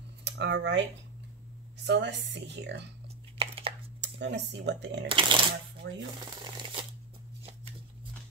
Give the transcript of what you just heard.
All right. So let's see here. I'm going to see what the energies are for you.